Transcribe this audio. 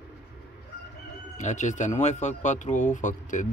Acestea nu mai fac 4 ouă, fac câte.